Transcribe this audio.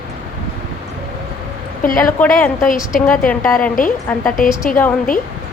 పిల్లలు కూడా ఎంతో ఇష్టంగా తింటారండి, అంత టేస్టీగా ఉంది.